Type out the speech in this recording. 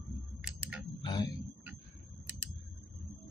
Đấy.